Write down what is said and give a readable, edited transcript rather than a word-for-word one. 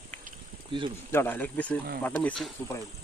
ഇതാണ്ടാ leg piece, mutton piece സൂപ്പറായിരുന്നു.